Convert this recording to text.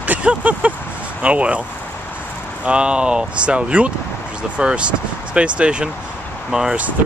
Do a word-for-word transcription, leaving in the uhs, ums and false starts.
Oh well. Oh, Salyut, which is the first space station, Mars three.